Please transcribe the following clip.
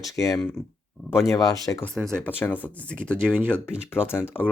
Ponieważ jak ostatnio sobie patrzyłem na statystyki, to 95%